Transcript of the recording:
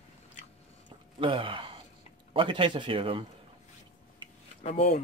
I could taste a few of them. I'm all.